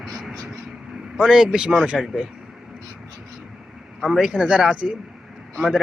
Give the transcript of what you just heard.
অনেক বেশি মানুষ আসবে। আমরা এখানে যারা আছি আমাদের।